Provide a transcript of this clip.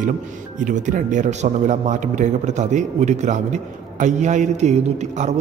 22 carrot സ്വർണ്ണവില മാറ്റം രേഖപ്പെടുത്താതെ ഒരു ഗ്രാമിന് 5760.